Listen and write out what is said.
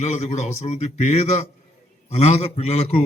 పిల్లలది కూడా అవసరం ఉంది. పేద అనాథ పిల్లలకు.